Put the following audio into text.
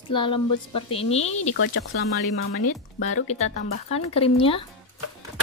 Setelah lembut seperti ini, dikocok selama 5 menit, baru kita tambahkan krimnya.